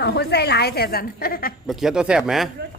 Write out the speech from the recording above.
เอาใส่หลายแต่สัน บักเขียตัวแซ่บไหม